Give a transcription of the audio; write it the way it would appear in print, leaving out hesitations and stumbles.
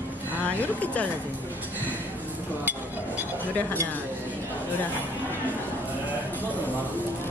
아, 요렇게 잘라져 있네. 요래 하나, 요래 하나.